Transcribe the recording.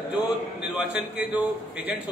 जो निर्वाचन के जो एजेंट्स।